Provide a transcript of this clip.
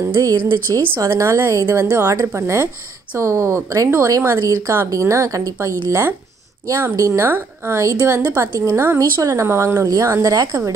வந்து இருந்துச்சு. ஸோ அதனால் இது வந்து ஆர்டர் பண்ணேன். ஸோ ரெண்டும் ஒரே மாதிரி இருக்கா அப்படின்னா கண்டிப்பாக இல்லை. ஏன் அப்படின்னா இது வந்து பார்த்திங்கன்னா மீஷோவில் நம்ம வாங்கினோம் இல்லையா, அந்த ரேக்கை விட.